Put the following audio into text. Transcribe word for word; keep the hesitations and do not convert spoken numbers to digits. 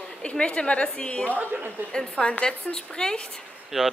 Ich möchte mal, dass sie in vollen Sätzen spricht. Ja.